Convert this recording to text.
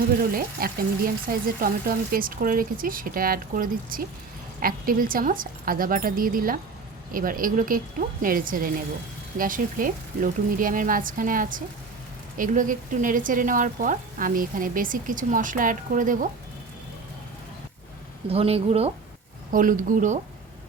বেরোলে একটা মিডিয়াম সাইজের টমেটো আমি পেস্ট করে রেখেছি, সেটা অ্যাড করে দিচ্ছি। 1 টেবিল চামচ আদা বাটা দিয়ে দিলাম। এবার এগুলোকে একটু নেড়ে চেড়ে নেব। গ্যাসের flame low to মিডিয়ামের মাঝখানে আছে। এগুলোকে একটু নেড়ে চেড়ে নেওয়ার পর আমি এখানে বেসিক কিছু মশলা অ্যাড করে দেব। ধনে গুঁড়ো, হলুদ গুঁড়ো,